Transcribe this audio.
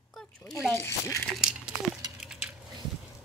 그래.